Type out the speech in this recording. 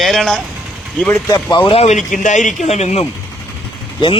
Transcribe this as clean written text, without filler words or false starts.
പ്രേരണ ഇവിടുത്തെ പൗരാവലിക്കുണ്ടായിരിക്കണമെന്നും.